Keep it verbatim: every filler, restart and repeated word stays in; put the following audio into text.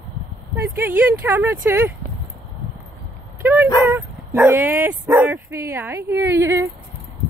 Let's get you in camera too. Come on, girl. Yes, Murphy, I hear you.